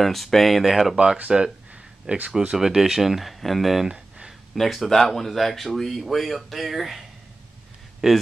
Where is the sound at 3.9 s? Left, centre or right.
Centre.